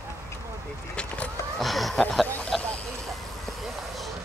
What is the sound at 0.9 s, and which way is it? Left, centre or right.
Vehicle, centre.